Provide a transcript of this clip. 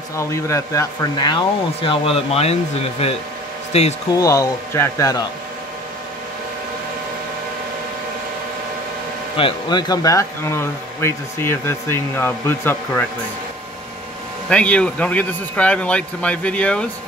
I'll leave it at that for now. We'll see how well it mines, and if it stays cool, I'll jack that up. All right, when I come back, I'm gonna wait to see if this thing boots up correctly. Thank you. Don't forget to subscribe and like to my videos.